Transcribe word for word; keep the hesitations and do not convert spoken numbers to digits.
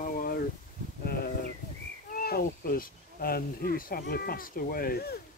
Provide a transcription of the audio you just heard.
Our uh, helpers, and he sadly passed away.